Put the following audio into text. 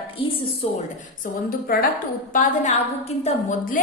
Is sold. So ಒಂದು product ಉತ್ಪಾದನೆ ಆಗೋಕ್ಕಿಂತ ಮೊದಲೇ.